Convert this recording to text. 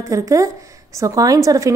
இருக்குது. ஸோ காயின்ஸோட.